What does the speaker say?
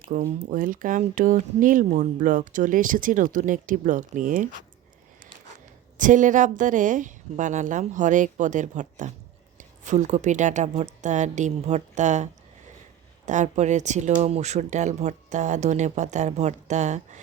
Welcome to Nilmon blog. চলে এসেছি নতুন একটি ব্লগ নিয়ে। ছেলের আবদারে বানালাম হরেক পদের ভর্তা, ফুলকপি ডাঁটা ভর্তা, ডিম ভর্তা, তারপরে ছিল মুসুর ডাল ভর্তা, ধনে পাতার ভর্তা।